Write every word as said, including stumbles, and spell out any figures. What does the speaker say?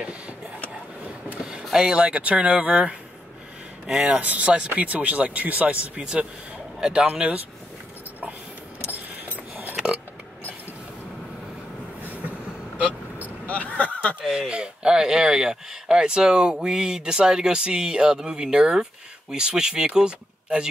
Yeah, yeah. I ate like a turnover and a slice of pizza, which is like two slices of pizza at Domino's. There you go. All right, there we go. All right, so we decided to go see uh, the movie Nerve. We switched vehicles. As you